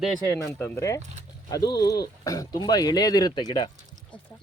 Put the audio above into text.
ಉದ್ದೇಶ ಏನಂತಂದರೆ ಅದು ತುಂಬ ಎಳೆಯದಿರುತ್ತೆ ಗಿಡ.